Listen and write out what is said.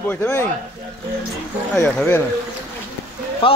Boi também? Aí, ó, tá vendo? Fala.